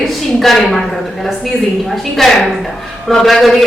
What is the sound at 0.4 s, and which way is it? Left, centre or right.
Speech, centre.